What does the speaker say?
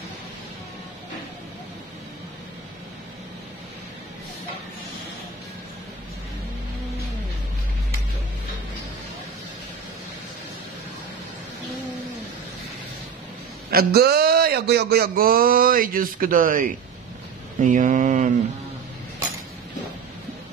Agoy, agoy, agoy, agoy. Diyos ko, day. Ayan.